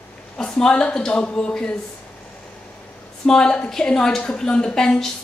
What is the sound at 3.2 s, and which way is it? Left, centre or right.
A woman's voice, centre.